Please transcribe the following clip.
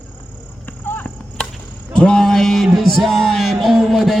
Try this time over the